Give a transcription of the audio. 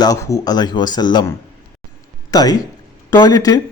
আলাইহি ওয়াসাল্লাম। তাই টয়লেটে।